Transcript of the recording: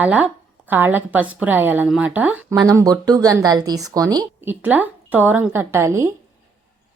అలా కాళ్ళకి పసుపు రాయాలన్నమాట. మనం బొట్టు గంధాలు తీసుకొని ఇట్లా తోరం కట్టాలి.